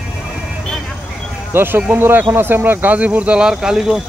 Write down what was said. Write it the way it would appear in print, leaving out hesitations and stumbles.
দর্শক বন্ধুরা, এখন আছে আমরা গাজীপুর জেলার কালীগঞ্জ।